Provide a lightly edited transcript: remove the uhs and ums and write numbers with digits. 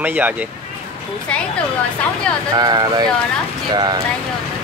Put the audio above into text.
Mấy giờ chị? Buổi sáng từ 6 giờ tới 10 giờ đó, chiều 3 giờ.